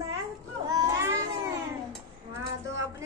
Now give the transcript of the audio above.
आया सबको? हाँ, तो अपने।